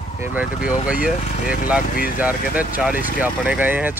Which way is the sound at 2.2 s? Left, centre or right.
Centre.